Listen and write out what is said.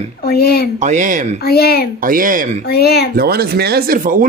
I am. I am. I am. I am. I am. لو أنا اسمي آسر فأقول.